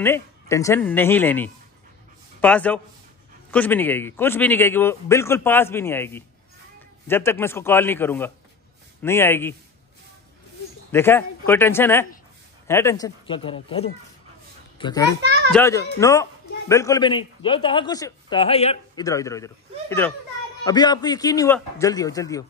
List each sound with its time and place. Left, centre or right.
0.0 s a man's voice: centre
10.9 s a man's voice: centre